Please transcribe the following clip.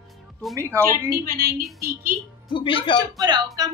तुम ही खाओगी। चटनी बनाएंगे तीखी। तुम ही खाओ। चुप रहो। कम।